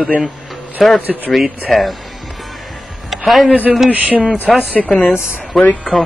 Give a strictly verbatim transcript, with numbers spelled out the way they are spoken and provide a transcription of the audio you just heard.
In thirty-three ten. High resolution touchscreen is very